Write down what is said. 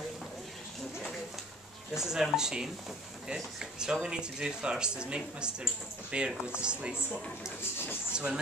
Okay. This is our machine. Okay. So what we need to do first is make Mr. Bear go to sleep. So when